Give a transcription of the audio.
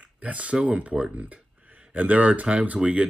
That's so important. And there are times we get